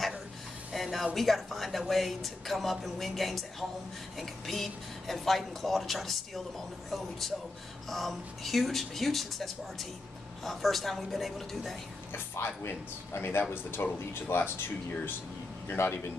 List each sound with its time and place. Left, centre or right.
0.7 s music: centre
1.1 s speech: centre
12.1 s speech: left
13.4 s speech: left